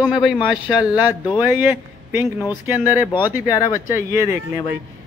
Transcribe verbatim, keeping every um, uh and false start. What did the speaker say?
तो मैं भाई माशाल्लाह दो है, ये पिंक नोज के अंदर है, बहुत ही प्यारा बच्चा है, ये देख लें भाई।